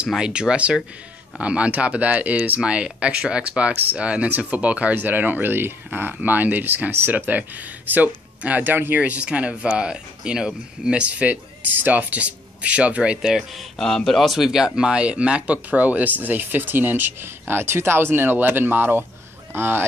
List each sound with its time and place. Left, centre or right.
0.0 s speech: centre; by 19.8 s right